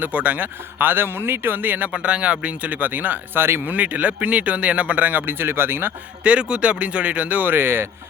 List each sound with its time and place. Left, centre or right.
0.0 s speech: right
1.9 s speech: right
3.7 s speech: right
6.2 s speech: right